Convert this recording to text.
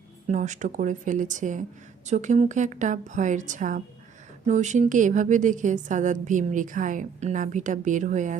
নষ্ট করে ফেলেছে। চোখে মুখে একটা ভয়ের ছাপ। নৌশিনকে এভাবে দেখে সাদাত ভিমরি খায়। নাভিটা বের হয়ে।